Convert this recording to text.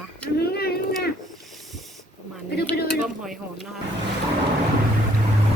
ประมาณนี้ ไปดู ต้มหอยหอมนะคะ